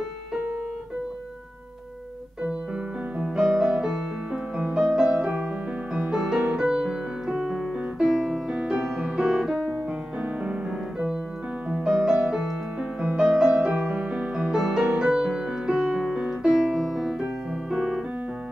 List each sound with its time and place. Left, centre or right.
3.3 s music: centre
6.4 s music: centre
9.8 s music: centre
13.4 s music: centre
14.5 s music: centre
17.0 s piano: centre